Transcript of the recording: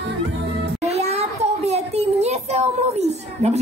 Já tobě, ty mně se omluvíš. Dobře.